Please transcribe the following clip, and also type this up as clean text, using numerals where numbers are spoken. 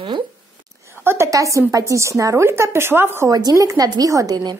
Отака симпатична рулька пішла в холодильник на 2 години.